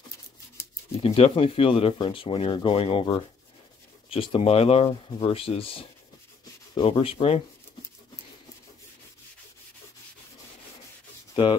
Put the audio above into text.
You can definitely feel the difference when you're going over just the Mylar versus the overspray. That